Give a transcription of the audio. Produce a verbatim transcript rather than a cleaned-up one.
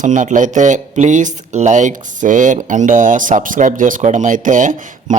ఉన్నట్లయితే please like, share and subscribe చేసుకోవడం అయితే.